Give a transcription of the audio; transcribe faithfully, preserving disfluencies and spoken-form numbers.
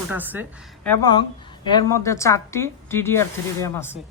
আছে এবং এর মধ্যে চারটি DDR three RAM আছে।